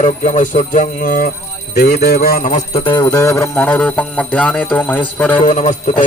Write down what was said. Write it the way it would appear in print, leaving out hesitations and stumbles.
आरोग्यमैश्वर्यं देहि देव नमस्तुते। उदय ब्रह्मणरूपं मध्याह्ने तो महेश्वर नमस्तुते।